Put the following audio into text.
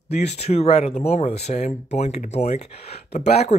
These two right at the moment are the same, BOINC and BOINC. The backward